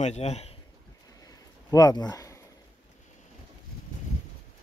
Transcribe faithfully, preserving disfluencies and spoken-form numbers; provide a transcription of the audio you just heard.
Мать, а. Ладно.